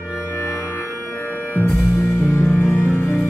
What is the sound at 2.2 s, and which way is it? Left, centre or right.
Music, left.